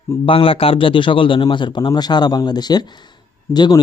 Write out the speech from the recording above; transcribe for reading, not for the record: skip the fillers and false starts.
Bangla carp জাতীয় সকল ধরনের মাছের পোনা আমরা সারা বাংলাদেশের যে কোনো।